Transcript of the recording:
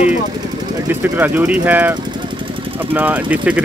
District Rajouri है, अपना district.